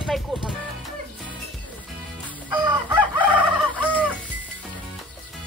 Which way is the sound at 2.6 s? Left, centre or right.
Centre.